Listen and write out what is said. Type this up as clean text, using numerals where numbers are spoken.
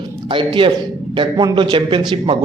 ITF taekwondo ચેમ્પિયનશિપમાં.